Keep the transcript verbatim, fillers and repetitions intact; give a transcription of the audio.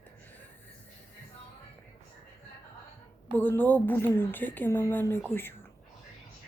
Bakın o buradan ölecek. Hemen ben de koşuyorum.